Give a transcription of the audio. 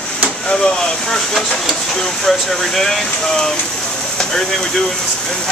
I have fresh vegetables. We do them fresh every day. Everything we do in